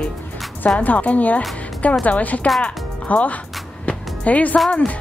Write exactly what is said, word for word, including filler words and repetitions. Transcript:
上堂，跟住咧今日就會出街啦。好，起身。